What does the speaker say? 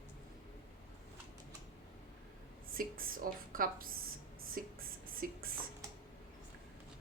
Six of Cups, 6 6.